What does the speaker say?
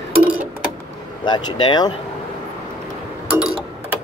Latch it down.